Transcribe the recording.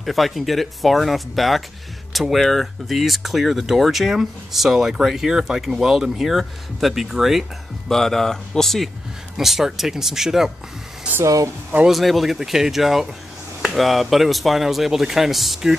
If I can get it far enough back to where these clear the door jamb. So like right here, if I can weld them here, that'd be great. But we'll see. I'm gonna start taking some shit out. So I wasn't able to get the cage out, but it was fine. I was able to kind of scooch.